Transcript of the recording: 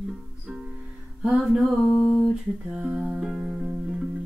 Of Notre Dame.